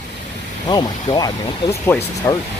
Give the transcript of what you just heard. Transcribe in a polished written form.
Oh my God, man. This place is hurting.